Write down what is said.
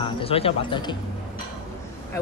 啊，这所以叫 butter cake。